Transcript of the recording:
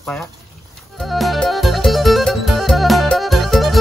ไปละ